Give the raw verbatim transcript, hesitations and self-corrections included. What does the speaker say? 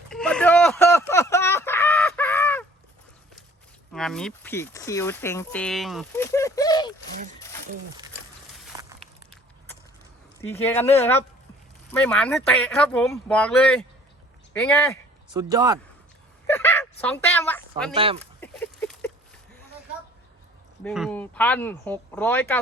มาดู งานนี้ผีคิวเต็ง ทีเคกันเนอร์ครับ ไม่หมานให้เตะครับผมบอกเลย เป็นไง สุดยอด สองแต้มวะ สองแต้ม หนึ่งพันหกร้อยเก้า